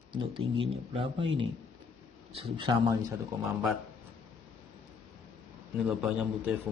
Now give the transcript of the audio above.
Untuk tingginya berapa ini? Sama ini 1,4. Ini lubangnya multifungsi.